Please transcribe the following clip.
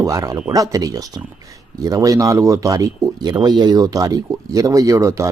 వారాలు కూడా తెలియజేస్తున్నాం. 24వ తారీఖు, 25వ తారీఖు, 27వ తారీఖు.